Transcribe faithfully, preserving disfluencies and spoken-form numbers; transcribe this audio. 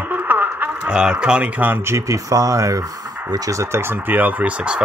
Uh, Konicon G P five, which is a Tecsun P L three six five.